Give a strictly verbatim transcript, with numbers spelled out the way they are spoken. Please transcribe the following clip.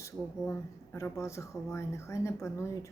Свого раба заховай, нехай не панують.